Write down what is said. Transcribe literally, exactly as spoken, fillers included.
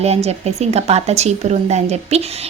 అని చెప్పేసి ఇంకా పాత చీపురు ఉందని చెప్పి.